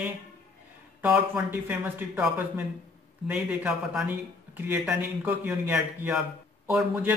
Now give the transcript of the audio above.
Top 20 famous TikTokers में नहीं देखा, पता नहीं क्रिएटर ने इनको क्यों नहीं ऐड किया। और मुझे।